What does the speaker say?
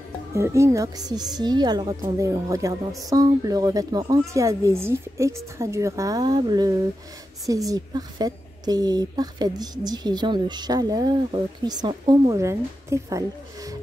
Inox ici, alors attendez, on regarde ensemble. Le revêtement anti-adhésif extra durable, saisie parfaite et parfaite diffusion de chaleur, cuisson homogène, Tefal.